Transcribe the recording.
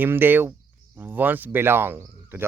Bhimdev once belong? તો.